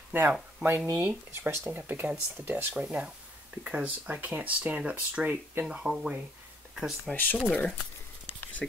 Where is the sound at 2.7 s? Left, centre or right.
Centre.